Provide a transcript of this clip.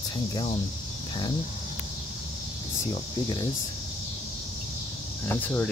10-gallon pan. You can see how big it is. And it's already